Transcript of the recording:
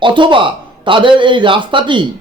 অথবা তাদের এই রাস্তাটি।